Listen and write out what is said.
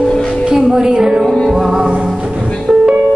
Che morire non può.